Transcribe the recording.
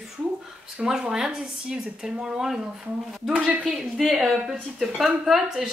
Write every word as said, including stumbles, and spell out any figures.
Flou, parce que moi je vois rien d'ici, vous êtes tellement loin les enfants. Donc j'ai pris des euh, petites Pom'Potes.